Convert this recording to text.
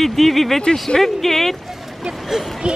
Divi, willst du schwimmen gehen?